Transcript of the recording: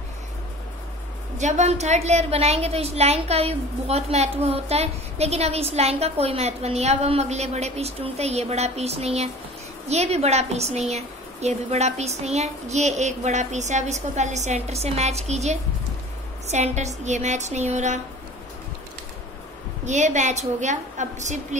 जब हम third layer बनाएंगे तो इस लाइन का भी बहुत महत्व होता है, लेकिन अब इस लाइन का कोई महत्व नहीं है। अब हम अगले बड़े पीस ढूंढते हैं। ये बड़ा पीस नहीं है, ये भी बड़ा पीस नहीं है, ये भी बड़ा पीस नहीं है, ये एक बड़ा पीस है। अब इसको पहले सेंटर से मैच कीजिए। सेंटर ये मैच नहीं हो रहा, ये मैच हो गया। अब सिंपली।